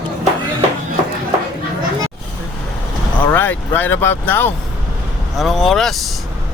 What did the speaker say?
Alright, right about now. Anong oras?